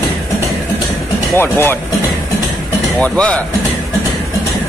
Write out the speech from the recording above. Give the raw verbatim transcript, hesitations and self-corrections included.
โคตรโหด โหดเวอร์